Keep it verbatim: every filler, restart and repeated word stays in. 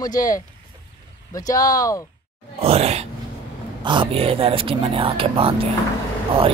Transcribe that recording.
मुझे बचाओ। और अब ये इधर इसकी मैंने आंखें बांध दी हैं और।